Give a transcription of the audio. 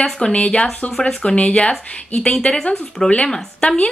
Con ellas, sufres con ellas y te interesan sus problemas. También